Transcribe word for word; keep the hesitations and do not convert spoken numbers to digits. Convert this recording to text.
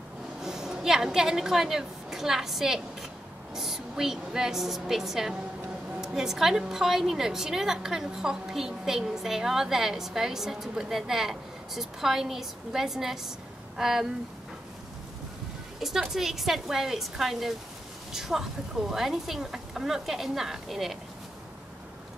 Yeah, I'm getting a kind of classic sweet versus bitter. There's kind of piney notes, you know, that kind of hoppy things, they are there. It's very subtle, but they're there. So it's piney, it's resinous. Um, it's not to the extent where it's kind of tropical or anything. I, I'm not getting that in it.